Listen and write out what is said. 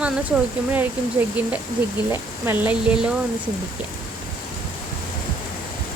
വന്ന് ചോദിക്കുമ്പോഴായിരിക്കും ജഗ്ഗിലെ വെള്ളം ഇല്ലല്ലോ എന്ന് ചിന്തിക്കുക.